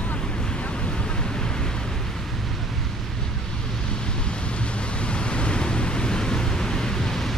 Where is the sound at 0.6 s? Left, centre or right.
Left.